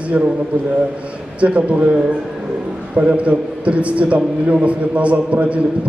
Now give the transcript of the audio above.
Были, а те, которые порядка 30 там миллионов лет назад бродили по